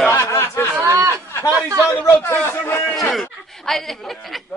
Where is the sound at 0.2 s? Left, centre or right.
Left.